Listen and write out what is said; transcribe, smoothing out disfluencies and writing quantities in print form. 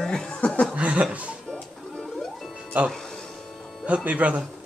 Oh, help me, brother.